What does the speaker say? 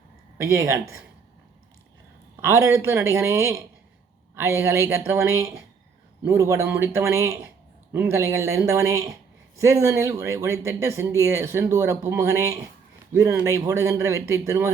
விஜயகாந்த். ஆறெழுத்து நடிகனே, ஆயகலை கற்றவனே, 100 படம் முடித்தவனே, நுண்கலைகள் அறிந்தவனே, சேருதனில் உழைத்திட்ட செந்தூர பூமுகனே, வீரநடை போடுகின்ற வெற்றி திருமகனே.